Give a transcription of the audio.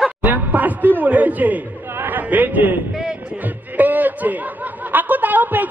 Ya, pasti mulai. PJ. PJ. PJ. Aku tahu PJ.